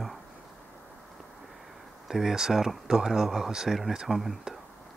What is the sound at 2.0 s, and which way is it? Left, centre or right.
Speech, centre.